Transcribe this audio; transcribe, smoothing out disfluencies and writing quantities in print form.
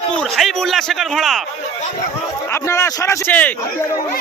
হাবিবুল্লাহ শেখর ঘোড়া, আপনারা সরাসরি।